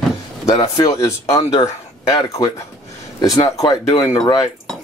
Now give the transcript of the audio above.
That I feel is under adequate. It's not quite doing the right.